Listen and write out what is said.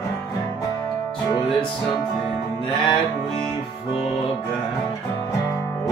So there's something that we forgot.